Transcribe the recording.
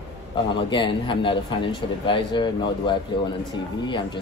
Again, I'm not a financial advisor, nor do I play one on TV. I'm just